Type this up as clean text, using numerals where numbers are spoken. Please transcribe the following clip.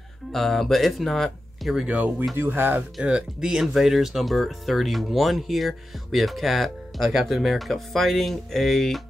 But if not, here we go. We do have the Invaders number 31 here. We have Captain America fighting a